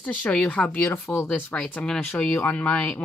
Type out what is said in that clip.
To show you how beautiful this writes, I'm going to show you on my